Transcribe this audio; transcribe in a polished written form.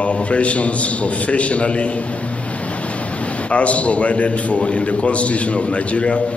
Operations professionally as provided for in the Constitution of Nigeria.